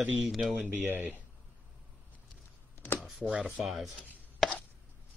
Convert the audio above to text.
No NBA. 4 out of 5.